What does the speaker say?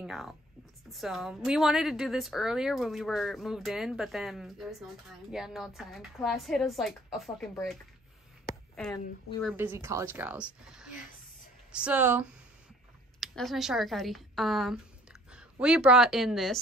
Out. So we wanted to do this earlier when we were moved in, but then there was no time. Yeah, no time. Class hit us like a fucking brick, and we were busy college gals. Yes. So that's my shower caddy. We brought in this.